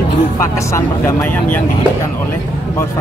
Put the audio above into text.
Berupa kesan perdamaian yang diberikan oleh Paus.